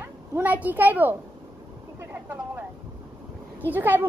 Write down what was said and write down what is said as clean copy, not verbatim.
মুনাই কি খাইবো? কিছু খাইবো।